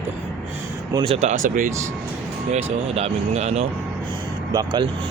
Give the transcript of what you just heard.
Muna sa taas sa bridge. Guys, oh, daming mga ano, bakal.